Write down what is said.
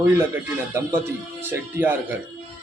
கோயிலை கட்டின தம்பதி செட்டியார்கள்.